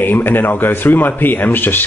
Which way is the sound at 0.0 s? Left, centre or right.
Left.